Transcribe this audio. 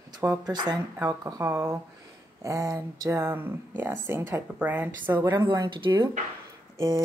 12% alcohol, and yeah, same type of brand. So what I'm going to do is